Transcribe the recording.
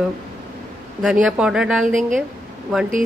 धनिया पाउडर डाल देंगे 1 टी।